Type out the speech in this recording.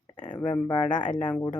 വെമ്പാട എല്ലാം കൂടെ.